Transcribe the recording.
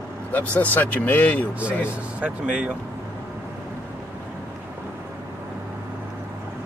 Deve ser 7,5. Sim, 7,5.